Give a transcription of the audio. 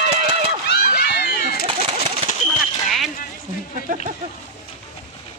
Malah.